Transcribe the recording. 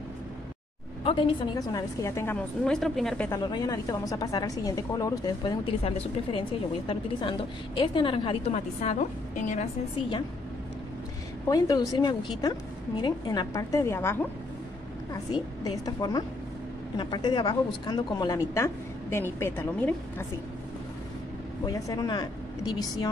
Ok, mis amigas, una vez que ya tengamos nuestro primer pétalo rellenadito, vamos a pasar al siguiente color. Ustedes pueden utilizar de su preferencia. Yo voy a estar utilizando este anaranjadito matizado en hebra sencilla. Voy a introducir mi agujita, miren, en la parte de abajo, así, de esta forma, en la parte de abajo, buscando como la mitad de mi pétalo, miren, así. Voy a hacer una división.